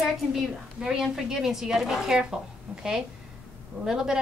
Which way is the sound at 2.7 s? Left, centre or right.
Right.